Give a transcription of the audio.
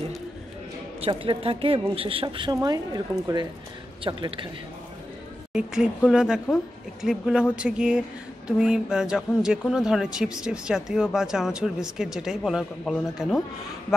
Chocolate থাকে এবং সে সব সময় এরকম করে চকলেট খায়। এই ক্লিপগুলো দেখো, এই ক্লিপগুলো হচ্ছে গিয়ে তুমি যখন যে কোনো ধরনের চিপস টিপস জাতীয় বা চানাচুর বিস্কিট যেটাই বলো না কেন, বা